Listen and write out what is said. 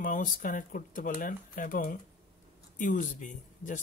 Mouse connect করতে পারলেন এবং ইউএসবি। জাস্ট।